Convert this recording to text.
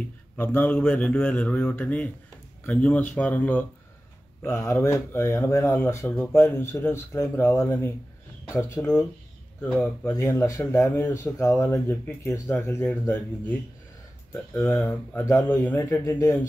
14/2021ని consumers ఫారంలో 84 లక్షల రూపాయలు ఇన్సూరెన్స్ క్లెయిమ్ రావాలని, ఖర్చులు 15 లక్షల డ్యామేజెస్ కావాలని చెప్పి కేసు దాఖలు చేయడం జరిగింది. దానిలో యునైటెడ్ ఇండియా.